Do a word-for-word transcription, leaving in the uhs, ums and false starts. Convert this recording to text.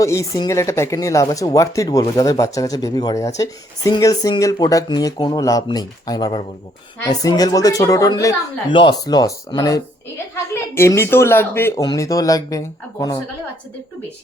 এই সিঙ্গেল একটা প্যাকেট নিয়ে লাভ আছে, ওয়ার্থ it বলবো। যাদের বাচ্চা কাছে বেবি ঘরে আছে, single single product নিয়ে কোনো লাভ নেই, আমি বারবার বলবো। হ্যাঁ, সিঙ্গেল বলতে ছোটো ছোটো নিলে দাম লাগে। লস লস মানে এটা থাকলে এমনিতেও লাগবে, অমনিতেও লাগবে। আর কোনো বর্ষাকালে বাচ্চাদের একটু বেশি।